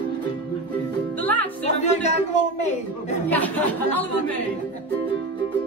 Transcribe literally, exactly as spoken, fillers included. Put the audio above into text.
De laatste. Of jullie gaan gewoon mee. Ja, allemaal mee.